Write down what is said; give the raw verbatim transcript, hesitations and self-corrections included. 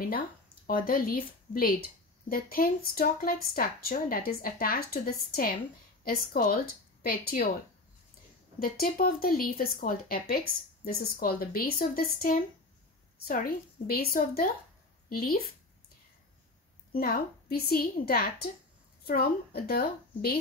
Or the leaf blade. The thin stalk-like structure that is attached to the stem is called petiole. The tip of the leaf is called apex. This is called the base of the stem. Sorry, base of the leaf. Now we see that from the base